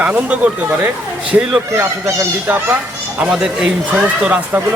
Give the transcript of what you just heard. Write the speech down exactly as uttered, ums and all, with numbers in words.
আনন্দ করতে পারে, সেই লক্ষ্যে আফরোজা খান রীতা আপা আমাদের এই সমস্ত রাস্তাগুলো।